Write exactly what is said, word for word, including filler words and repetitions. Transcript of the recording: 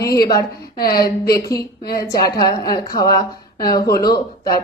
এবার দেখি চাটা খাওয়া হলো। তার।